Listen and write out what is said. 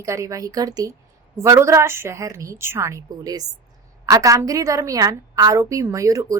કાર્યવાહી કરતી વડોદરા શહેરની છાણી પોલીસ. આ કામગીરી દરમિયાન આરોપી મયુર.